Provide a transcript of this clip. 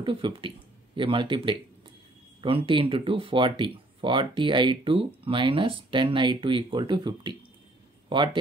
To 50. You multiply 20 into 2, 40. 40 I2 minus 10 I2 equal to 50. 40.